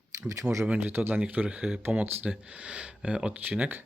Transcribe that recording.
Być może będzie to dla niektórych pomocny odcinek.